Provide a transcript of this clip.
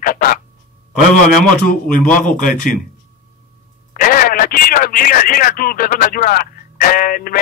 Kataa. Kwa hivyo wameamua tu wimbo wako ukae chini. Lakini ila tu sasa najua.